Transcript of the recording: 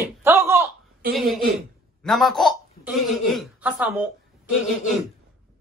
タバコ。インインイン。ナマコ。インインイン。ハサモ。インインイン。